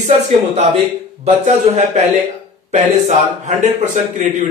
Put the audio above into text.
Research के मुताबिक बच्चा जो है पहले साल 100% क्रिएटिविटी।